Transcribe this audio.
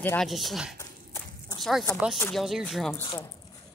Did I just... I'm sorry if I busted y'all's eardrums, but.